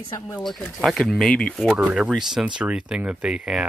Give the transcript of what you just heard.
Something we'll look into. I could maybe order every sensory thing that they have.